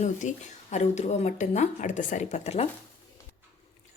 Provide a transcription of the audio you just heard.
160 ரூபா மட்டும்தான். அடுத்த சாரி பார்த்துடலாம்.